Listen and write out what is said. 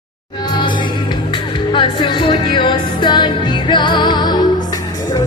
А сьогодні останній раз.